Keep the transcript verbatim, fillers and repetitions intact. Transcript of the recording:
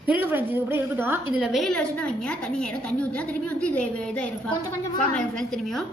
இருக்கு ஃப்ரெண்ட்ஸ், இது கூட இருக்கட்டும். இதில் வெயில் வச்சுன்னா வைங்க, தண்ணி ஆயிரும். தண்ணி ஊற்றினா திரும்பி வந்து இது இதாயிரும், கொஞ்சம் கொஞ்சமா. ஃபார்ம் ஆயிரும் ஃப்ரெண்ட்ஸ் திரும்பியும்.